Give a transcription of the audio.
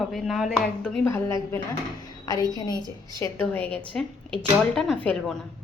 হবে, না হলে একদমই ভাল লাগবে না। আর এইখানে এই যে সেদ্ধ হয়ে গেছে, এই জলটা না ফেলবো না।